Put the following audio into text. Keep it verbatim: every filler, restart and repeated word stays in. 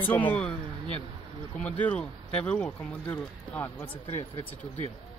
Цьому, ні, командиру Т В О, командиру А двадцять три тридцять один.